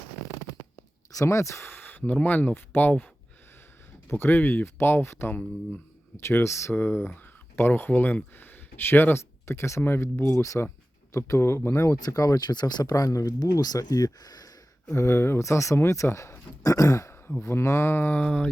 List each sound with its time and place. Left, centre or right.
1.1 s speech: left
1.7 s a sound: left
2.2 s speech: left
4.1 s speech: left
6.7 s speech: left
9.8 s speech: left
11.1 s speech: left
12.0 s throat clearing: left
12.8 s speech: left
14.9 s speech: left
15.4 s speech: left
16.6 s throat clearing: left
17.4 s speech: left
18.2 s a sound: centre